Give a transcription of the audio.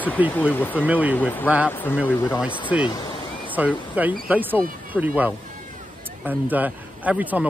To people who were familiar with rap, familiar with Ice-T. So they sold pretty well. And every time I